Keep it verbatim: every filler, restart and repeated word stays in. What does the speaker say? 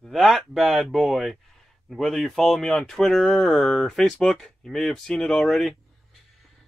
That bad boy. And whether you follow me on Twitter or Facebook, you may have seen it already.